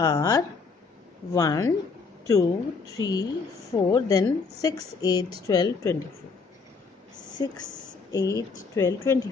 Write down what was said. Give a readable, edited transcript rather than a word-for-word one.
Are 1, 2, 3, 4, then 6, 8, 12, 24. 6, 8, 12, 24.